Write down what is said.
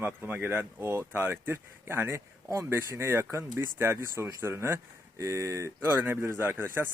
Aklıma gelen o tarihtir. Yani 15'ine yakın biz tercih sonuçlarını öğrenebiliriz arkadaşlar.